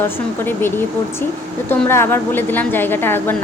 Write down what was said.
দর্শন করে বেরিয়ে পড়ছি। তো তোমরা আবার বলে দিলাম জায়গাটা আরেকবার।